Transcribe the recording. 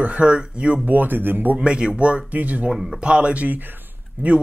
Hurt, you're wanting to make it work, you just want an apology. You're